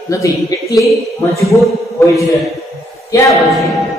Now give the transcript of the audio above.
નથી, એટલી મજબૂત હોય છે. ત્યાર પછી.